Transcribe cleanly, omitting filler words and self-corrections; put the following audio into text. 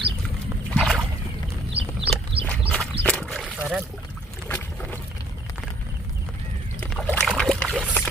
Paran.